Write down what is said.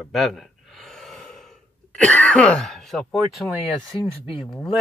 Bennett. So fortunately, it seems to be